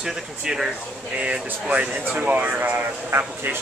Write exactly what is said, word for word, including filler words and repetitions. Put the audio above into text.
To the computer and displayed into our uh, application.